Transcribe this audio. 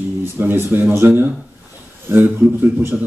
I spełniać swoje marzenia. Klub, który posiada